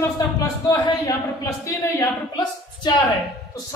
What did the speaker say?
अवस्था +2 है, यहाँ पर +3 है, यहाँ पर +4 है। तो।